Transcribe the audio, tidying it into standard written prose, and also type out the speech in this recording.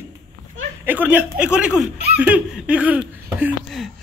Ekornya, ekor, ekor. Ekor.